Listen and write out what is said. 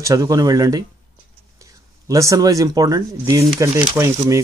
చదువుకొని వెళ్ళండి. Lesson wise important, దీనికంటే ఎక్కువ ఇంక.